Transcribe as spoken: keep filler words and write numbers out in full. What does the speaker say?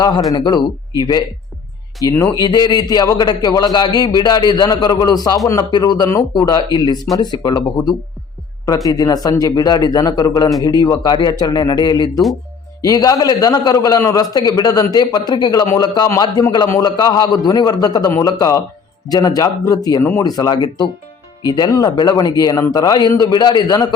ಉದಾಹರಣೆಗಳು ಇವೆ. ಇನ್ನು ಇದೇ ರೀತಿ ಅವಘಡಕ್ಕೆ ಒಳಗಾಗಿ ಬಿಡಾಡಿ ದನಕರುಗಳು ಸಾವನ್ನಪ್ಪಿರುವುದನ್ನು ಕೂಡ ಇಲ್ಲಿ ಸ್ಮರಿಸಿಕೊಳ್ಳಬಹುದು. ಪ್ರತಿದಿನ ಸಂಜೆ ಬಿಡಾಡಿ ದನಕರುಗಳನ್ನು ಹಿಡಿಯುವ ಕಾರ್ಯಾಚರಣೆ ನಡೆಯಲಿದ್ದು, ಈಗಾಗಲೇ ದನಕರುಗಳನ್ನು ರಸ್ತೆಗೆ ಬಿಡದಂತೆ ಪತ್ರಿಕೆಗಳ ಮೂಲಕ, ಮಾಧ್ಯಮಗಳ ಮೂಲಕ ಹಾಗೂ ಧ್ವನಿವರ್ಧಕದ ಮೂಲಕ ಜನಜಾಗೃತಿಯನ್ನು ಮೂಡಿಸಲಾಗಿತ್ತು. ಇದೆಲ್ಲ ಬೆಳವಣಿಗೆಯ ನಂತರ ಇಂದು ಬಿಡಾಡಿ ದನಕರು.